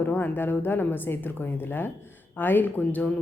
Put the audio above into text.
வரும், அந்த அளவு தான் நம்ம சேர்த்துருக்கோம். இதில் ஆயில் கொஞ்சோன்னு.